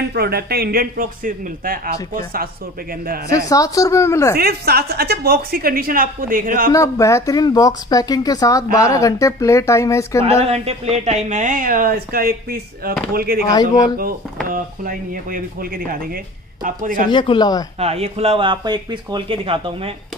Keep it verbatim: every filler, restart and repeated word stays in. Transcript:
Product है, Indian प्रोक्स से मिलता है आपको सात सौ रुपए के अंदर आ रहा है। सिर्फ सात सौ रुपए में मिल रहा है, सिर्फ सात सौ। अच्छा, बॉक्स की कंडीशन आपको देख रहे हो, इतना बेहतरीन बॉक्स पैकिंग के साथ बारह घंटे प्ले टाइम है इसके अंदर, बारह घंटे प्ले टाइम है। इसका एक पीस खोल के दिखाता हूँ आपको, खुला ही नहीं है कोई, अभी खोल के दिखा देंगे आपको। दिखा ये खुला हुआ है, हाँ ये खुला हुआ है, आपको एक पीस खोल के दिखाता हूँ मैं।